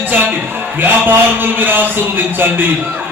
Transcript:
ఆశీర్వదించండి. వ్యాపారములు మీరు ఆశీర్వదించండి.